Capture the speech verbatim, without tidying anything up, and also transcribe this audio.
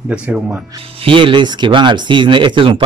del ser humano. Fieles que van al cisne, este es un